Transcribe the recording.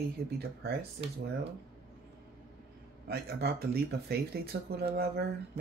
He could be depressed as well. Like about the leap of faith they took with a lover.